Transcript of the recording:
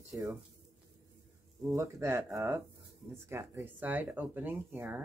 To look that up. It's got a side opening here.